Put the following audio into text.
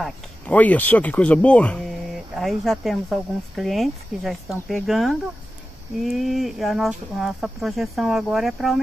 Olha só que coisa boa. Aí já temos alguns clientes que já estão pegando e a nossa projeção agora é para aumentar.